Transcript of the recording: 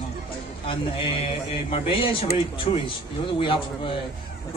And Marbella is a very tourist. You know, we have.